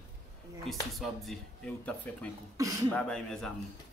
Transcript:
Christie sa w ap di? E ou k t ap fè prank ou. Bye bye mes amours.